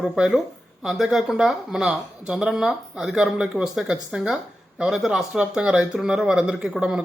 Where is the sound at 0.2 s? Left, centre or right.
Centre.